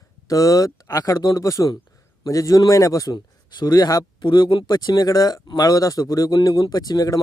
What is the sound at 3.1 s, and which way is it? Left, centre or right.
Speech, left.